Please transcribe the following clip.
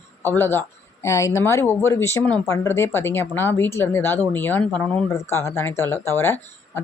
அவ்வளோதான். இந்த மாதிரி ஒவ்வொரு விஷயமும் நம்ம பண்ணுறதே பார்த்திங்க அப்படின்னா வீட்டில் இருந்து ஏதாவது ஒன்று ஏர்ன் பண்ணணுன்றதுக்காக தானே தவிர.